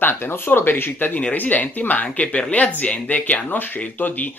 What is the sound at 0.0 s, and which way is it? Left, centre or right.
Speech, left.